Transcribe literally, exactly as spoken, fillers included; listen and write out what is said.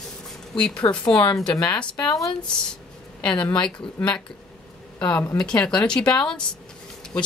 We performed a mass balance and a micro, mech, um, a mechanical energy balance, which